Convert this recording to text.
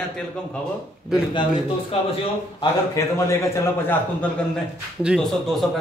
तेल कम खाओ। बिल्कुल। तो उसका बस यो अगर खेत में लेकर चलो 50 कुंतल गन्ने जी। तो 200।